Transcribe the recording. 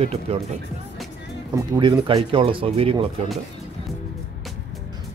ഒക്കെ ഉണ്ട്. നമുക്കിവിടെ ഇരുന്ന് കഴിക്കാനുള്ള സൗകര്യങ്ങളൊക്കെ ഉണ്ട്.